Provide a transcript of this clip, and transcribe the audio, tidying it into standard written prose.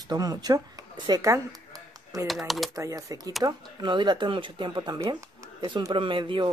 Gustó mucho. Secan. Miren, ahí está ya sequito. No dilatan mucho tiempo también. Es un promedio.